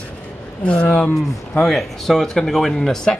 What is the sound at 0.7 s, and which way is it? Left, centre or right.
Speech, left.